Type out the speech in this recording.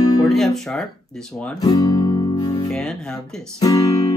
For the F sharp, this one, you can have this.